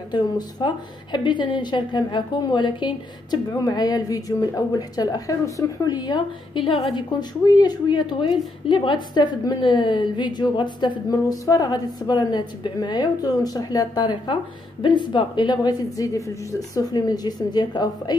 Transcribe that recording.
نعطيهم وصفه. حبيت انني نشاركها معكم، ولكن تبعوا معايا الفيديو من الأول حتى الأخير، وسمحوا لي الا غادي يكون شوية شوية طويل. اللي بغات تستافد من الفيديو، بغات تستافد من الوصفة، راه غادي تصبر انها تتبع معايا ونشرح لها الطريقة. بالنسبة الا بغيتي تزيدي في الجزء السفلي من الجسم ديالك او في اي.